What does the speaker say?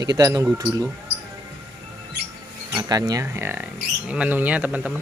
Ini kita nunggu dulu makannya ya. Ini menunya teman-teman.